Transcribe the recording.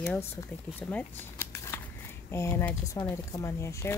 So thank you so much. And I just wanted to come on here and share.